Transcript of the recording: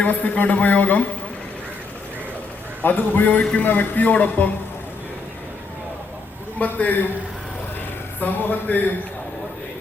വസ്തുക്കളുടെ ഉപയോഗം അത് ഉപയോഗിക്കുന്ന വ്യക്തിയോടൊപ്പം കുടുംബത്തെയും സമൂഹത്തെയും.